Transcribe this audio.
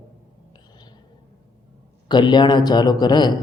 ಕಲ್ಯಾಣ ಚಾಲುಕ್ಯರ.